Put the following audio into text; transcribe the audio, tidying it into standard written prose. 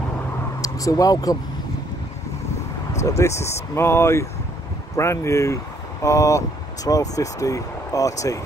So welcome. So this is my brand new R1250 RT.